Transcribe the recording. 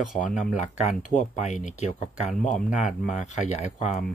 ขอนำหลักการทั่วไปเนี่ยเกี่ยวกับการมอบอำนาจมาขยายความ